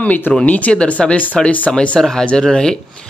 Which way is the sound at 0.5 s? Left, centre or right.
Left.